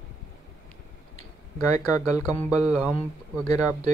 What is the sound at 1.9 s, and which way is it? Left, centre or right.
Speech, centre.